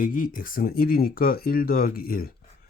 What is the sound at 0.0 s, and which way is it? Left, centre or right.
Speech, left.